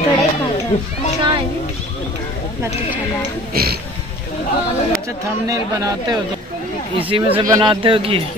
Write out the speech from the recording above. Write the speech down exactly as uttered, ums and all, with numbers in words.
अच्छा, थंबनेल बनाते हो तो इसी में से बनाते हो कि?